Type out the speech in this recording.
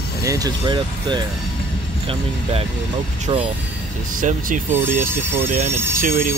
And engine's right up there. Coming back, remote control. It's 1740 SD40N and 281.